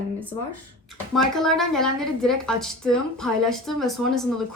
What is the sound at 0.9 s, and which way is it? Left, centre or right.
A woman's voice, centre.